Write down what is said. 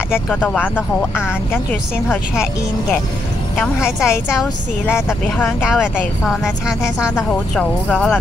一嗰度玩到好晏，跟住先去 check in 嘅。咁喺濟州市呢，特別鄉郊嘅地方呢，餐廳閂得好早嘅，可能。